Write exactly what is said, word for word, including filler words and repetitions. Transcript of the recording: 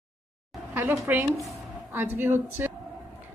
Hello friends, আজকে হচ্ছে।